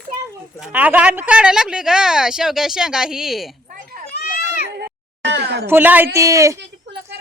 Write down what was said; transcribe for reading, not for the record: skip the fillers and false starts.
अगं, आम्ही काढायला लागलोय ग शेवग्या शेंगा. ही फुलं आहे ती.